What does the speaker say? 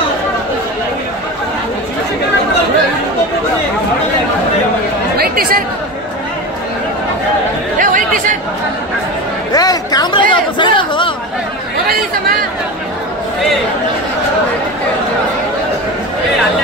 White T shirt, ಏ white T shirt. ಏ camera side. Mobile.